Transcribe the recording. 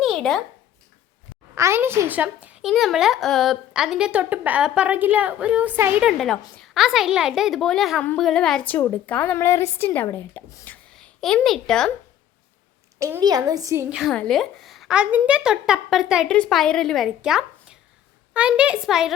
പിന്നീട് അതിനുശേഷം ഇനി നമ്മൾ അതിന്റെ തൊട്ട് പിറകിൽ ഒരു സൈഡുണ്ടല്ലോ, ആ സൈഡിലായിട്ട് ഇതുപോലെ ഹമ്പുകൾ വരച്ചു കൊടുക്കുക നമ്മൾ റിസ്റ്റിന്റെ അവിടെയായിട്ട്. എന്നിട്ട് എന്ത് ചെയ്യാന്ന് വെച്ച് കഴിഞ്ഞാൽ അതിന്റെ തൊട്ടപ്പുറത്തായിട്ടൊരു സ്പൈറൽ വരയ്ക്കാം. അതിന്റെ സ്പൈറൽ.